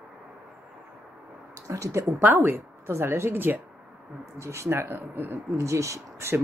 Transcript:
Znaczy te upały, to zależy gdzie. Gdzieś przy